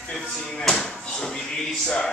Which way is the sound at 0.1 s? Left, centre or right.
Centre.